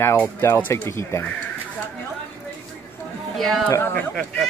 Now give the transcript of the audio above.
That'll take the heat down. Yeah.